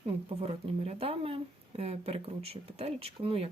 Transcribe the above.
Ну, поворотніми рядами, перекручую петелечку, ну, як.